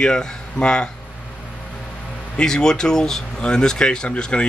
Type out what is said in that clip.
My Easy Wood Tools. In this case, I'm just going to